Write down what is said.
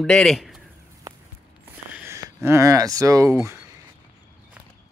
Daddy. All right, so.